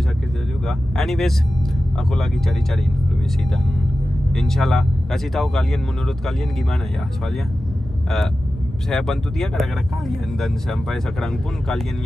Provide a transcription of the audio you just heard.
Bisa kerja juga. Anyways, aku lagi cari-cari informasi dan insya Allah kasih tahu kalian menurut kalian gimana ya. Soalnya saya bantu dia gara-gara kalian dan sampai sekarang pun kalian.